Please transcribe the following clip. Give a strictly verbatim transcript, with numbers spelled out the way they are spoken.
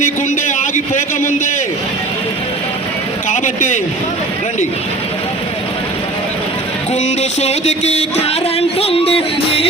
నీ గుండె ఆగిపోకముందే. కాబట్టి రండి. గుండు సూదికి గ్యారంటీ ఉంది. నీ.